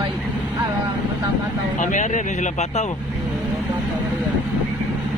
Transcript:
Ah, may area rin silang pataw. Pataw.